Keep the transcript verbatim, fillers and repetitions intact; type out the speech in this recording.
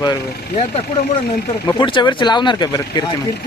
बरोबर. हे आता कुठं मुळे नंतर. मग पुढच्या वर्षी लावणार का परत किरची? कीर्ती.